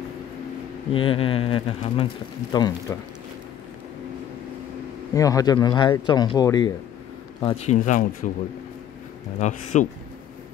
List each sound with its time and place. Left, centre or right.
0.9 s speech: left
5.1 s speech: centre
7.4 s speech: left
9.4 s speech: left